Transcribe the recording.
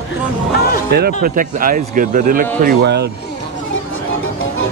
They don't protect the eyes good, but they look pretty wild.